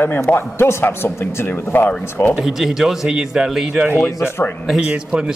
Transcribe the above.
Damien Black does have something to do with the firing squad. He does. He is their leader. Pulling the strings. He is pulling the